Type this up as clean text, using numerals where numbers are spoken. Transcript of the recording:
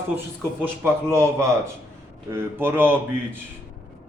Wszystko poszpachlować, porobić.